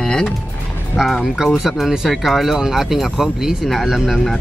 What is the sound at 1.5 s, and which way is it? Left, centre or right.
Speech, centre.